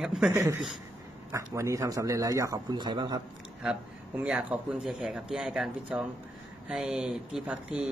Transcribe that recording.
ครับ อ่ะวันนี้ทำสำเร็จแล้วอยากขอบคุณใครบ้างครับ ครับ ผมอยากขอบคุณเสี่ยแขกครับที่ให้การฟิตซ้อมให้ที่พักที่